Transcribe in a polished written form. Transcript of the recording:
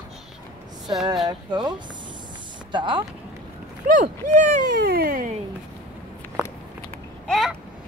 Circle, star, blue. Yay!